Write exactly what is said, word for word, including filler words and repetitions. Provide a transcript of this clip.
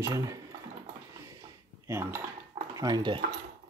Engine and trying to